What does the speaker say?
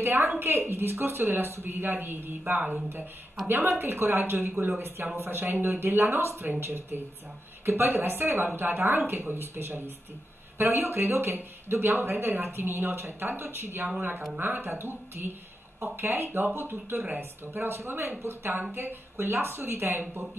Anche il discorso della stupidità di Balint, abbiamo anche il coraggio di quello che stiamo facendo e della nostra incertezza, che poi deve essere valutata anche con gli specialisti. Però io credo che dobbiamo prendere un attimino, cioè tanto ci diamo una calmata tutti, ok, dopo tutto il resto. Però secondo me è importante quel lasso di tempo.